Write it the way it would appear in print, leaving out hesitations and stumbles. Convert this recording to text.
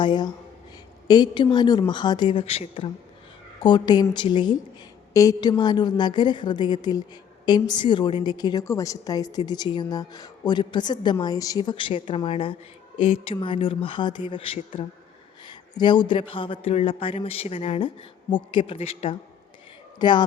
ഏറ്റുമാനൂർ മഹാദേവ ക്ഷേത്രം കോട്ടയം ജില്ലയിൽ ഏറ്റുമാനൂർ നഗരഹൃദയത്തിൽ MC റോഡിന്റെ കിഴക്കുവശത്തായി സ്ഥിതി ചെയ്യുന്ന ഒരു പ്രസിദ്ധമായ ശിവക്ഷേത്രമാണ് ഏറ്റുമാനൂർ മഹാദേവ ക്ഷേത്രം. രൗദ്രഭാവത്തിലുള്ള പരമശിവനാണ് മുഖ്യപ്രതിഷ്ഠ.